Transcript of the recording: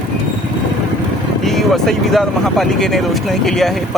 ही वसई विरार महापालिकेने रोषणाई केली आहे.